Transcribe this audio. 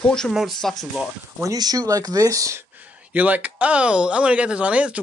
Portrait mode sucks a lot. When you shoot like this, you're like, oh, I'm gonna get this on Instagram.